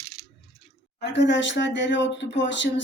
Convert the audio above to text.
Arkadaşlar, dereotlu poğaçamız.